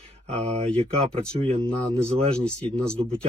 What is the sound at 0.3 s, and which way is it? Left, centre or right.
Speech, right.